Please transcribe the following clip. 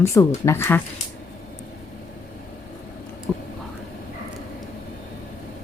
สูตรนะคะ